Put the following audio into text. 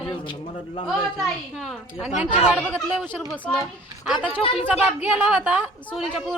आणि ह्यांची वाट बघत लय उशीर बसलो. आता चोकलीचा बाप गेला होता सोनीच्या.